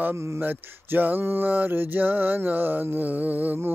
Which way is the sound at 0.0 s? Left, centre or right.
Right.